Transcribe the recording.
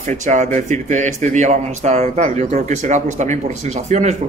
Fecha de decirte este día vamos a estar tal. Yo creo que será pues también por sensaciones, por